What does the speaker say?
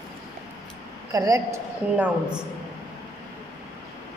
Correct nouns.